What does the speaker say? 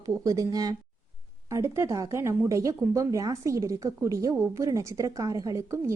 போகுதுங்க. அடுத்ததாக நம்முடைய கும்பம் ராசியில் இருக்கக்கூடிய ஒவ்வொரு நட்சத்திரக்காரர்களுக்கும்.